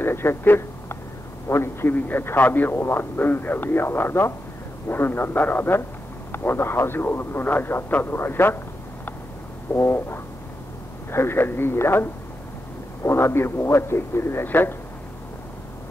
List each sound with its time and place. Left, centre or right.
0.0 s a man's voice: left
2.0 s speech: left
2.8 s speech: left
9.8 s a man's voice: left